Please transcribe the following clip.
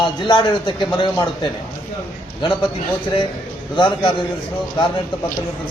ಜಿಲ್ಲಾಡಳಿತಕ್ಕೆ ಮನವಿ ಮಾಡುತ್ತೇನೆ. ಗಣಪತಿ ಬೋಚ್ರೆ, ಪ್ರಧಾನ ಕಾರ್ಯದರ್ಶಿಗಳು, ಕಾರ್ಯನಿರತ ಪತ್ರಕರ್ತರ.